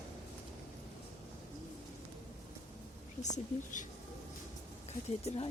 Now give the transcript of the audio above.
Burası bir katedral.